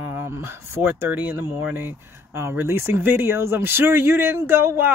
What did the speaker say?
4:30 in the morning, releasing videos. I'm sure you didn't go